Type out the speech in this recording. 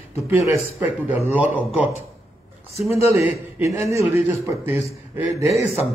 to pay respect to the Lord or God. Similarly, in any religious practice, there is some